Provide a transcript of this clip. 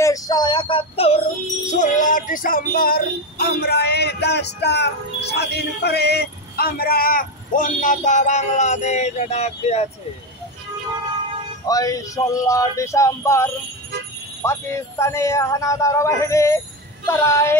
1971 16 December আমরা এই দেশটা স্বাধীন করে আমরা উন্নত বাংলাদেশ ডাক দিয়েছি। ওই 16 ডিসেম্বর পাকিস্তানি হানাদার বাহিনী তারা।